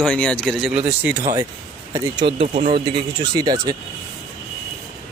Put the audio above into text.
হয়নি আজকের, যেগুলোতে সিট হয়। আজ এই 14-15-র দিকে কিছু সিট আছে।